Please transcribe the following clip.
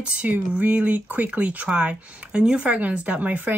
To really quickly try a new fragrance that my friend